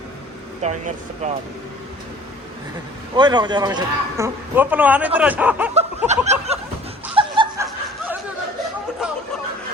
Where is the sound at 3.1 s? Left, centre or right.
Centre.